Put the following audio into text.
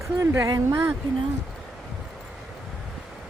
คลื่นแรงมากพี่น้อง